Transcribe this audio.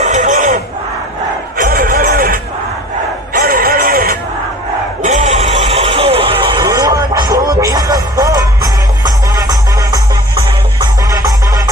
1, 2, 3, let's go.